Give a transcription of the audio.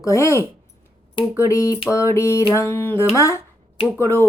કહે, કુકડી પડી રંગમાં, કુકડો.